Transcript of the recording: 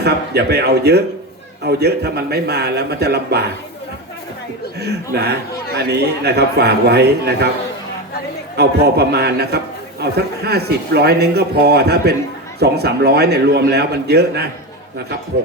ครับ อย่าไปเอาเยอะ เอาเยอะถ้ามันไม่มาแล้วมันจะลำบาก นะอันนี้นะครับฝากไว้นะครับ เอาพอประมาณนะครับ เอาสัก50 100นึงก็พอ ถ้าเป็น200-300เนี่ยรวมแล้วมันเยอะนะครับ